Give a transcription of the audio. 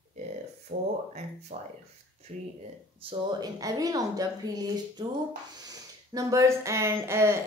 4 and 5, 3. So in every long jump he leaves two numbers, and